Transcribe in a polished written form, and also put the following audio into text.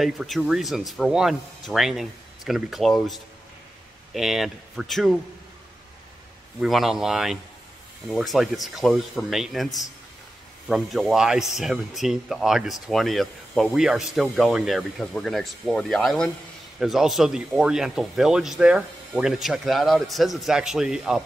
For two reasons. For one, it's raining, it's gonna be closed. And for two, we went online and it looks like it's closed for maintenance from July 17th to August 20th. But we are still going there because we're gonna explore the island. There's also the Oriental Village there. We're gonna check that out. It says it's actually a